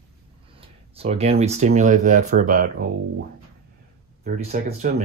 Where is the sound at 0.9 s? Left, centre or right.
Centre.